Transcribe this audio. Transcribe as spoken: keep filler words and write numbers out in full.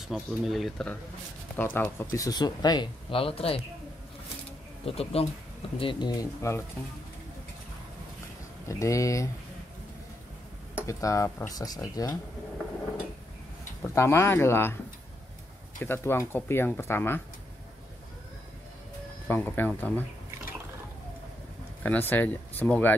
lima puluh mililiter total kopi susu. Rey, lalat Rey. Tutup dong, nanti dilalatin. Jadi kita proses aja. Pertama adalah kita tuang kopi yang pertama. Tuang kopi yang pertama. Karena saya semoga